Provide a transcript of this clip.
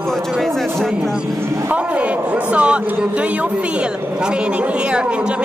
For Jereza's Shot Club. Okay, so do you feel training here in Jamaica?